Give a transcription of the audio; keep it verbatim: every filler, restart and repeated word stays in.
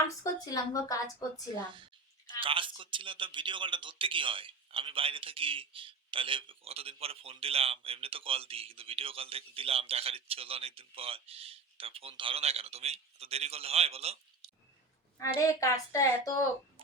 কাজ করছিলাম গো, কাজ করছিলাম। কাজ করছিল তো ভিডিও কলটা ধরতে কি হয়? আমি বাইরে থাকি, তাহলে কতদিন পরে ফোন দিলাম, এমনি তো কল দিই, কিন্তু ভিডিও কল দিলাম, দেখার ইচ্ছে হলো অনেকদিন পর, তা ফোন ধরো না কেন তুমি? এত দেরি করলে হয় বলো? আরে কাজটা এত।